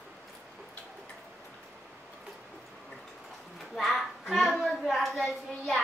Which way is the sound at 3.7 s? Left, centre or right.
Centre.